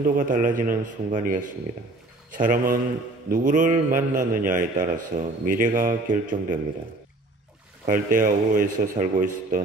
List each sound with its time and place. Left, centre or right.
0.0 s a man's voice: right
7.8 s a man's voice: right